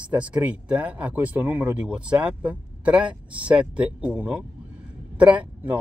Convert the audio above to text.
Scritta a questo numero di WhatsApp 371 39.